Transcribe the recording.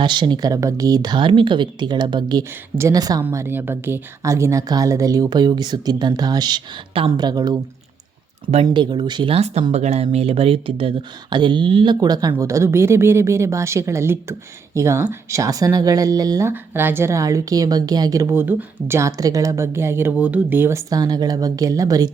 ದಾರ್ಶನಿಕರ ಬಗ್ಗೆ, ಧಾರ್ಮಿಕ ವ್ಯಕ್ತಿಗಳ ಬಗ್ಗೆ, ಜನಸಾಮಾನ್ಯರ ಬಗ್ಗೆ ಆಗಿನ ಕಾಲದಲ್ಲಿ ಉಪಯೋಗಿಸುತ್ತಿದ್ದಂತಹ ತಾಮ್ರಗಳು, ಬಂಡೆಗಳು, ಶಿಲಾಸ್ತಂಭಗಳ ಮೇಲೆ ಬರೆಯುತ್ತಿದ್ದದ್ದು ಅದೆಲ್ಲ ಕೂಡ ಕಾಣ್ಬೋದು. ಅದು ಬೇರೆ ಬೇರೆ ಬೇರೆ ಭಾಷೆಗಳಲ್ಲಿತ್ತು. ಈಗ ಶಾಸನಗಳಲ್ಲೆಲ್ಲ ರಾಜರ ಆಳ್ವಿಕೆಯ ಬಗ್ಗೆ ಆಗಿರ್ಬೋದು, ಜಾತ್ರೆಗಳ ಬಗ್ಗೆ ಆಗಿರ್ಬೋದು, ದೇವಸ್ಥಾನಗಳ ಬಗ್ಗೆ ಎಲ್ಲ.